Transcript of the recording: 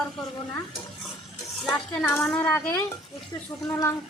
করব না। লাস্টে নামানোর আগে একটু শুকনো লঙ্কা।